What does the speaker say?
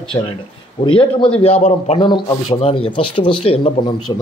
சரி, ரைட்டு. ஒரு ஏற்றுமதி வியாபாரம் பண்ணணும் அப்படின்னு சொன்னால் நீங்கள் ஃபஸ்ட்டு என்ன பண்ணணும்னு சொன்னால்.